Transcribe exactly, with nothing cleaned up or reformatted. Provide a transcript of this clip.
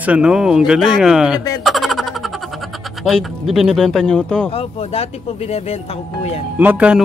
Ano, ang galing ah. Binibenta ko yan dati. Ay, di binibenta niyo to. Opo, dati po binebenta ko po yan. Magkano?